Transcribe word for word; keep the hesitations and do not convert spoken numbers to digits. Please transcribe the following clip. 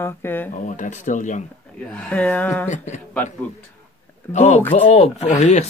Okay. Oh, that's still young. Yeah. Yeah. But booked. Oh, Booked. oh, oh, yes.